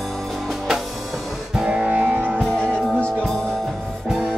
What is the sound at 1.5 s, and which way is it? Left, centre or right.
Music, centre.